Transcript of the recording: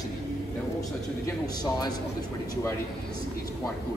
Now also too, the general size of the 2280 is quite good.